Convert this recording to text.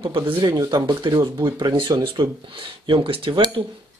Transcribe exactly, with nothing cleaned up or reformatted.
По подозрению, там бактериоз будет пронесен из той емкости в эту.